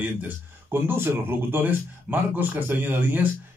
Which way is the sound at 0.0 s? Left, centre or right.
Right.